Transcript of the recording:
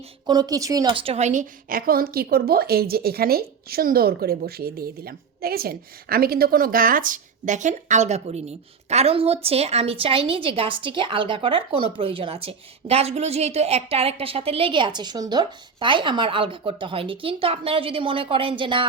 কোনো কিছুই নষ্ট হয়নি। এখন কি করব, এই যে এখানেই সুন্দর করে বসিয়ে দিয়ে দিলাম। দেখেছেন, আমি কিন্তু কোনো গাছ দেখেন আলগা করিনি, কারণ হচ্ছে আমি চাইনি যে গাছটিকে আলগা করার কোনো প্রয়োজন আছে। গাছগুলো যেহেতু একটা আরেকটার সাথে লেগে আছে সুন্দর, তাই আমার আলগা করতে হয়নি। কিন্তু আপনারা যদি মনে করেন যে না,